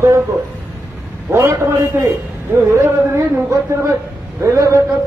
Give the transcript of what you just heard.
ಹೋರಾಟ ಮಾಡಿದ್ರಿ. ನೀವು ಹಿರಿಯರದ್ರಿ, ನಿಮ್ಗೆ ಗೊತ್ತಿರ್ಬೇಕು. ರೈಲ್ವೆ ಬೇಕಂತ.